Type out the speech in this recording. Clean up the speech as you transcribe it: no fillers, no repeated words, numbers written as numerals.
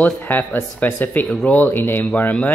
Both have a specific role in the environment.